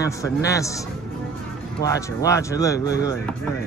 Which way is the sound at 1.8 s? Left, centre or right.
Centre.